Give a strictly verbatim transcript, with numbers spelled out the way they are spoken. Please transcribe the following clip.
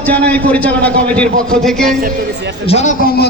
জানাই পরিচালনা কমিটির পক্ষ থেকে জনাব মোহাম্মদ।